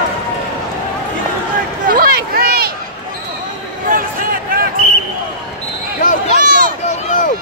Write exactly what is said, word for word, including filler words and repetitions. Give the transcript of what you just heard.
Come on, great. Go, go, go, go, go.